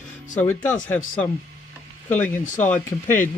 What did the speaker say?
So it does have some filling inside compared